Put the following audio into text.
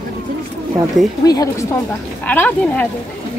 Regardez. Oui, هذوك standard عراضين هذوك.